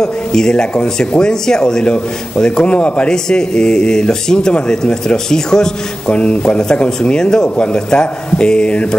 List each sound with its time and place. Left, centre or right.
0.0 s speech: centre